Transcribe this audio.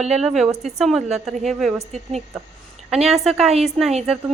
बोललेलं व्यवस्थित समजलं तर हे व्यवस्थित निघतं. आणि असं काहीच नाही, जर तुम्ही.